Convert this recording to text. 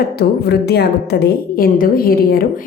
ವೃದ್ಧಿಯಾಗುತ್ತದೆ ಎಂದು ಹಿರಿಯರು.